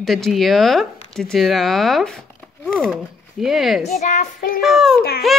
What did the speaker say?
The deer, the giraffe. Oh, yes. Giraffe will not stand.